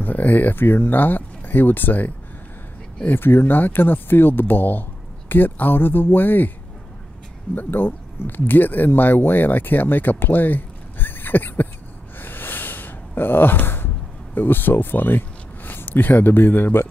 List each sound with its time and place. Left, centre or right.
0.0 s speech: left
3.1 s speech: left
7.5 s speech: left
12.2 s a sound: left
14.3 s speech: left